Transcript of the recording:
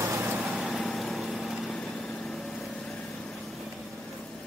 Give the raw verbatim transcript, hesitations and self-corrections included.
(no speech)